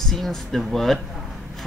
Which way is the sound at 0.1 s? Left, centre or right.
Centre.